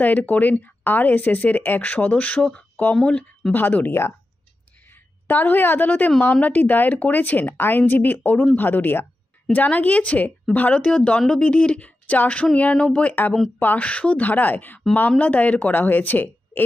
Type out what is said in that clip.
দায়ের করেন আরএসএসের এক সদস্য কমল ভাদুরিয়া। তার হয়ে আদালতে মামলাটি দায়ের করেছেন আইনজীবী অরুণ ভাদুরিয়া। জানা গিয়েছে, ভারতীয় দণ্ডবিধির 499 এবং 500 ধারায় মামলা দায়ের করা হয়েছে।